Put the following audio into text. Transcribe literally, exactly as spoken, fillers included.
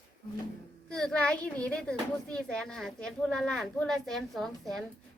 ถือกหลายอีหลีได้ถือผู้สี่แสนห้าแสนผู้ละล้านผู้ละแสนสองแสน